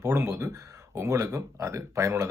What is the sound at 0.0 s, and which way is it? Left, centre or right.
Speech, right.